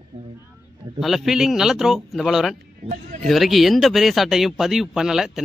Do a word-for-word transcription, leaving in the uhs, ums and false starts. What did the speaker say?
நல்ல ஃபீல்டிங், நல்ல த்ரோ இந்த பால் ரன். இது வரைக்கும் எந்த பெரிய ஷாட்டையும் பதிவு பண்ணலை.